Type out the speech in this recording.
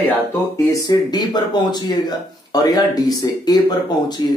या तो ए से डी पर पहुंचिएगा और या डी से ए पर पहुंचिएगा।